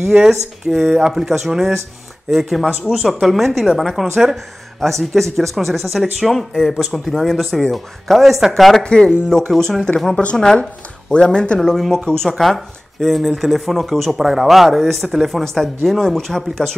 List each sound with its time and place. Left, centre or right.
0.1 s speech: centre
8.8 s speech: centre
11.8 s speech: centre
15.4 s speech: centre